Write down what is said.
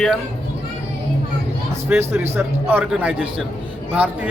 Space research organisation, Bharatiya.